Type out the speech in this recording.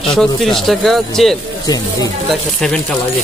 130 টাকা chain. Chain, জি। 7 colour.